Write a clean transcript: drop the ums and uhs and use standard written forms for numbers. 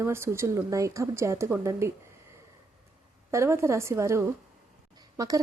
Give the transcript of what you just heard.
సూచనలు ఉన్నాయి. కాబట్టి జాగ్రత్తగా ఉండండి. తర్వాత రాశివారు మకర.